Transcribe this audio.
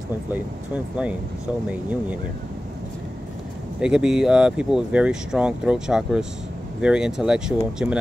Twin flame, soulmate union here. They could be people with very strong throat chakras, very intellectual, Gemini,